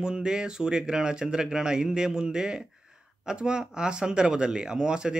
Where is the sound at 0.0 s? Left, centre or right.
Centre.